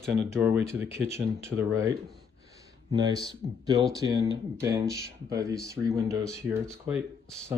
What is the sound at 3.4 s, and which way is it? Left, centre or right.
Speech, right.